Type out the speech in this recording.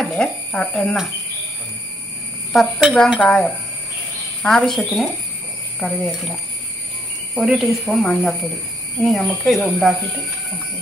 അല്ലേ എണ്ണ, 10 ഗ്രാം കായം, ആവശ്യത്തിന് കറിവേപ്പില, 1 ടീസ്പൂൺ മഞ്ഞൾപ്പൊടി. ഇനി നമുക്ക് ഇത് ഉണ്ടാക്കിയിട്ട്.